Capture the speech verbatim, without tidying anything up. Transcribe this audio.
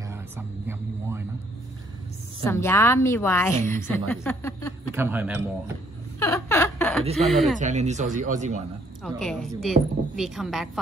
Uh, some yummy wine, huh? Some yummy wine. Same, same like this. We come home, have more. But this one not Italian, this Aussie Aussie one. Huh? Aussie Okay. Did we come back.